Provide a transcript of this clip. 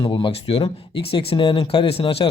Bulmak istiyorum. X eksi n'nin karesini açar.